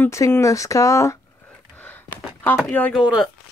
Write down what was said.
Hunting this car. Happy I got it.